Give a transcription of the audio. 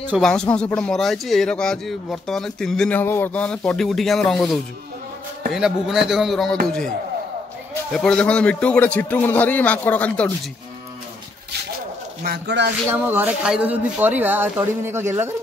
ସବୁ ବାଉଁଶ ଫାଉଁଶ ଏପଟେ ମରା ହେଇଛି। ଏଇରକ ଆଜି ବର୍ତ୍ତମାନ 3 ଦିନ ହବ ବର୍ତ୍ତମାନ ପଡି ଉଠିକି ଆମେ ରଙ୍ଗ ଦଉଛୁ। ଏଇନା ବୁବୁନାଇ ଦେଖନ୍ତୁ ରଙ୍ଗ ଦଉଛି। ଏଇ ଏପଟେ ଦେଖନ୍ତୁ ମିଟୁ ଗୋଟେ ଛିଟୁ ଧରିକି ମାଙ୍କଡ଼ ଖାଲି ତଡୁଛି। ମାଙ୍କଡ଼ ଆସିକି ଆମ ଘରେ ଖାଇ ଦଉଛନ୍ତି ପରିବା, ଆଉ ତଡ଼ିବିନି ଏକ ଗେଲ।